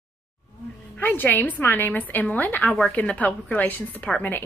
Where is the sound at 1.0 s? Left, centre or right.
Left.